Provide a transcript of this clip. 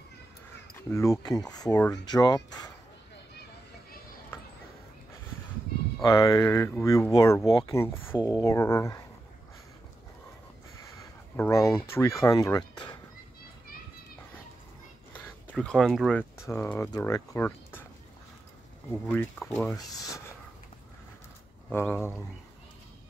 Looking for a job. We were walking for around 300. The record week was